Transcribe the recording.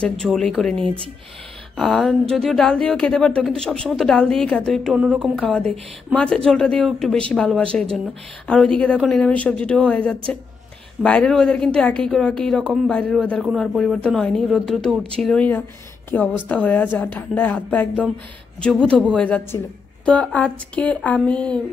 ঝোলই করে নিয়েছি। আর যদিও ডাল দিয়েও খেতে পারতো, কিন্তু সবসময় তো ডাল দিয়েই খেতো, একটু অন্যরকম খাওয়া দেয়, মাছের ঝোলটা দিয়েও একটু বেশি ভালোবাসে এর জন্য। আর ওইদিকে দেখো নিরামিষ সবজিটাও হয়ে যাচ্ছে। বাইরের ওয়েদার কিন্তু একই রকম, বাইরের ওয়েদার কোনো আর পরিবর্তন হয়নি, রৌদ্র তো উঠছিলই না, কি অবস্থা হয়ে আছে, আর ঠান্ডায় হাত পা একদম জবুথবু হয়ে যাচ্ছিল। তো আজকে আমি